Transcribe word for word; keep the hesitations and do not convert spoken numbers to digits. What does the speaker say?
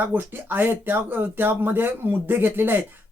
गोष्टी आहेत त्या त्यामध्ये मुद्दे घेतलेले आहेत.